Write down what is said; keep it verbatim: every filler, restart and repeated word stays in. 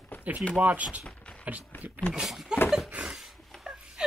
If you watched, I just, give me this one.